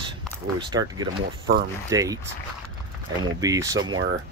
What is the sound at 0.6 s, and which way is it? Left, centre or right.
Speech, centre.